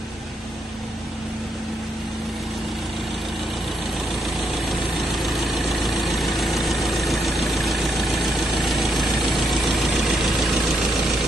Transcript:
(no speech)